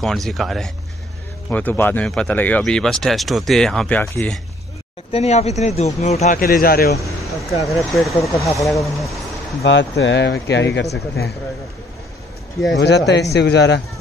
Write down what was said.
कौन सी कार है वो तो बाद में पता लगेगा। अभी बस टेस्ट होती है यहाँ पे आके। लगते नहीं आप इतनी धूप में उठा के ले जा रहे हो। अब क्या करें, पेट को तो करना पड़ेगा मुन्ने। बात तो है, क्या ही कर सकते हैं। हो जाता है इससे गुजारा।